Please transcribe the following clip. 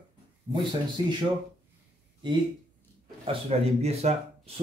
Muy sencillo y hace una limpieza.